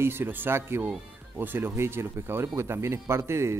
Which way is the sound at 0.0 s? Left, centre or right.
Right.